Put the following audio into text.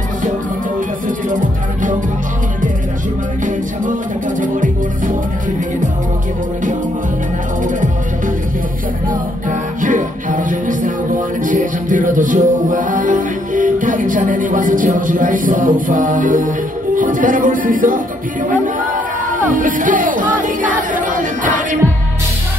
쓰지도 못하는 경과 때려다 쉴만한 괜찮아 다 가져버리고 나서 집에게 나와 깨보는 영화 나 오래 하루 종일 싸우고 하는 채 잠들어도 좋아. 다 괜찮으니 와서 채워주라 이 소파. 따라 부를 수 있어? Let's go! 어디 가든 오는.